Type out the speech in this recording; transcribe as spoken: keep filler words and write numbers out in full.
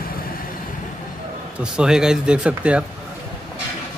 तो सो है गाइस, देख सकते हैं आप।